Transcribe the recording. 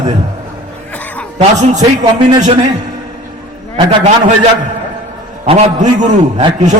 তা আসুন সেই কম্বিনেশনে একটা গান হয়ে যাক। আমার দুই গুরু, এক কিশোর।